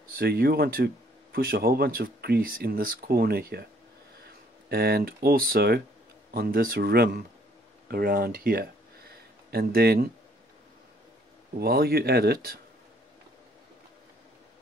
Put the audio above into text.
So you want to push a whole bunch of grease in this corner here, and also on this rim around here. And then while you're at it,